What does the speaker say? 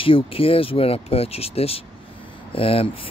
UK is where I purchased this.